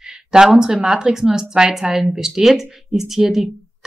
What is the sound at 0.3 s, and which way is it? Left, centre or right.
A woman's voice, centre.